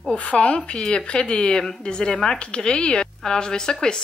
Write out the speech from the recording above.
Au fond, puis près des éléments qui grillent. Alors, je vais secouer ça.